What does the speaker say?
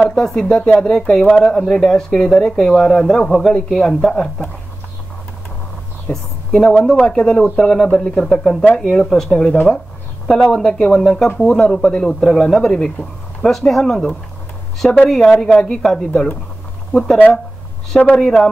ಅರ್ಥ ಸಿದ್ಧತೆ ಆದರೆ ಕೈವಾರ ಅಂದ್ರೆ ಡ್ಯಾಶ್ ಕೇಳಿದರೆ ಕೈವಾರ ಅಂದ್ರೆ ಹೊಗಳಿಕೆ ಅಂತ ಅರ್ಥ. ಎಸ್, ಇನ್ನು ಒಂದು ವಾಕ್ಯದಲ್ಲಿ ಉತ್ತರಗಳನ್ನು ಬರಲಿಕ್ಕಿರ್ತಕ್ಕಂಥ 7 ಪ್ರಶ್ನೆಗಳಿದಾವ. ತಲಾ ಒಂದಕ್ಕೆ ಒಂದಂಕ ಪೂರ್ಣ ರೂಪದಲ್ಲಿ ಉತ್ತರಗಳನ್ನು ಬರಿಬೇಕು. ಪ್ರಶ್ನೆ 11, ಶಬರಿ ಯಾರಿಗಾಗಿ ಕಾದಿದ್ದಳು? ಉತ್ತರ, ಶಬರಿ ರಾಮ.